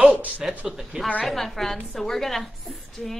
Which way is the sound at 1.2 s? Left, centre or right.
Centre.